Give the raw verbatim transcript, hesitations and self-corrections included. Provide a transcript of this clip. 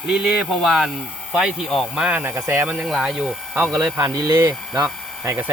รีเลย์เพราะว่าไฟที่ออกมาน่ะกระแสมันยังหลายอยู่เฮาก็เลยผ่านรีเลย์เนาะให้กระแส